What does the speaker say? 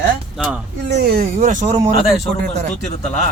ಇಲ್ಲಿ ಇವರ ಶೋರೂಮ್ ಅದೇ ಶೋರೂಮ್ ತೂತಿರುತ್ತಲ್ಲ.